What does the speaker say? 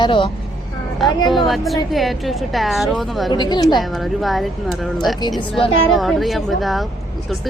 അപ്പോൾ വജ്രയ്ക്ക് ഏറ്റവും ഇഷ്ടം ടാറോ എന്ന് പറയുന്ന ഫ്ലേവർ, ഒരു വയലറ്റ് നിറമുള്ള. ഓർഡർ ചെയ്യാൻ പോയത് ആ തൊട്ട്.